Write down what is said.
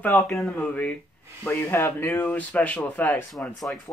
Falcon in the movie, but you have new special effects when it's like